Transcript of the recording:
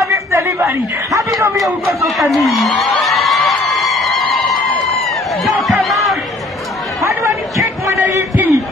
Service delivery. Abiro miyou koso ok amiyi? Jokama, adwa ni chik mana iti.